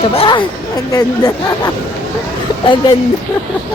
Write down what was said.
Ah, ang ganda. Ang ganda.